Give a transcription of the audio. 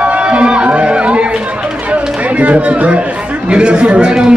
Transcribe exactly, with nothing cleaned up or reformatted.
Coming out right here. Give it up for Brett. Give it up for Brett on.